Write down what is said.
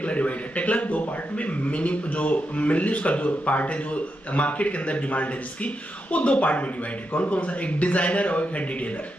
Divide है। टेकलर दो part में, मिनी जो मेनली उसका जो पार्ट है, जो मार्केट के अंदर डिमांड है जिसकी, वो दो पार्ट में डिवाइड है। कौन कौन सा? एक डिजाइनर और एक है डिटेलर।